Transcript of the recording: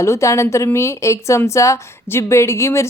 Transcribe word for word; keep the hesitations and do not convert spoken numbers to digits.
त्यानंतर मी एक चमचा जी बेडगी मिरची.